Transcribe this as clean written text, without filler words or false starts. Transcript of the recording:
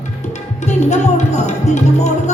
धिंड मोड ग, धिंड मोड ग.